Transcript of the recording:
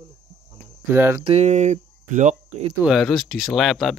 Berarti blok itu harus diseleb, tapi